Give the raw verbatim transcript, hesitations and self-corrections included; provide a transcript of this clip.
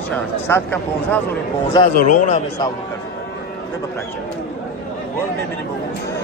Сад кам понздаҳ ҳазор, понздаҳ ҳазор ровно ҳаме савдо кард. Не бақача. Боз мебинем.